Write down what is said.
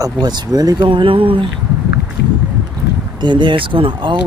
Of what's really going on, then there's going to always